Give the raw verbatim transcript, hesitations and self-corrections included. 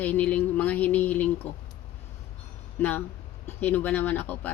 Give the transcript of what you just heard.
Hiniling, mga hinihiling ko na sino ba naman ako para.